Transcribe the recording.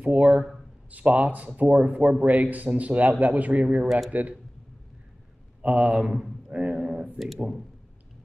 Four spots, four breaks, and so that was re-erected. And let's see, boom.